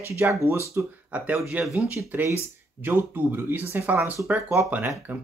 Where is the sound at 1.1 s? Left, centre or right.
Right.